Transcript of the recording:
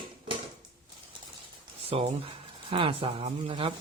253นะครับ